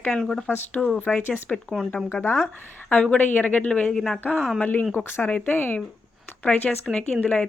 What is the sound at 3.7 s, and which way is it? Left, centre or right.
Speech, left.